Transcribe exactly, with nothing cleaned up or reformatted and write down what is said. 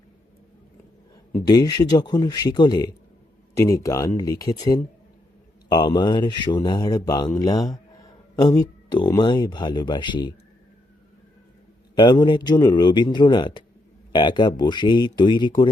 দেশ যখন শিকলে, তিনি গান লিখেছেন, আমার সোনার বাংলা আমি তোমায় ভালোবাসি। এমন একজন রবীন্দ্রনাথ একা বসেই তৈরি করে।